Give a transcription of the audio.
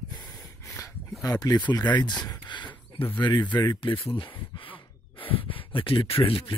Our playful guides, the very, very playful, like literally playful.